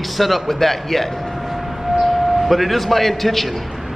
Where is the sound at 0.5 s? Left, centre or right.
Centre.